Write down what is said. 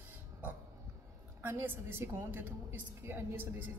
अन्य सदस्य कौन थे? तो इसके अन्य सदस्य।